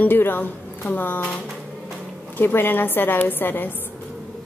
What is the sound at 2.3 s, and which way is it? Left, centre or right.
A woman's voice, left.